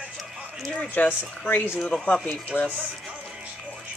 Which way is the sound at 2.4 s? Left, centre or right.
Left.